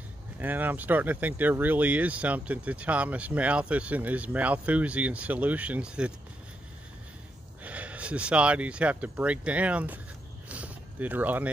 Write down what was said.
And I'm starting to think there really is something to Thomas Malthus and his Malthusian solutions that societies have to break down that are